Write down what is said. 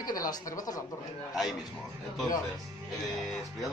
De las cervezas de Andorra. Ahí mismo. Entonces, explicando.